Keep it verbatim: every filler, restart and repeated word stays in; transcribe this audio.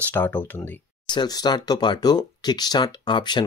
Start అవుతుంది. Self స్టార్ట్తో పాటు kick start option.